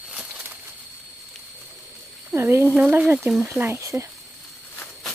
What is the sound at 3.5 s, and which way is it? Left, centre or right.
Speech, right.